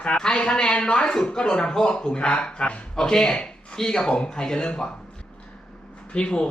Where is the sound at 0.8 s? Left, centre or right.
Left.